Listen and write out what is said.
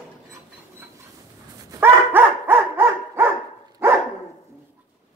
(no speech)